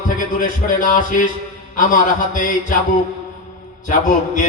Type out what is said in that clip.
থেকে দূরে সরে না আসিস, আমার হাতে এই চাবুক, চাবুক দিয়ে।